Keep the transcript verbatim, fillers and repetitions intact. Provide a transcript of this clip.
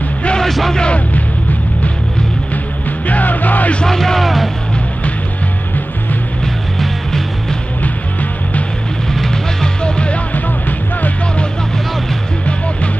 ¡Mierda y sangre! ¡Mierda y sangre! El toro nacional.